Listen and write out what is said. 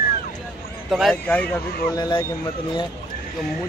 तो गाइस अभी बोलने लायक हिम्मत नहीं है तो।